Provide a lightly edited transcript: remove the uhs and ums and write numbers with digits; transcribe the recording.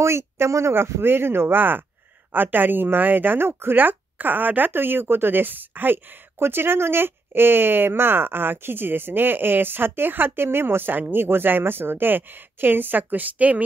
ういったものが増えるのは当たり前だのクラッカーだということです。はい。こちらのね、まあ、記事ですね。さてはてメモさんにございますので、検索してみ